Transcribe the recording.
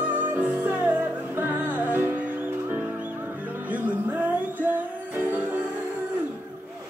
Satisfied in the nighttime.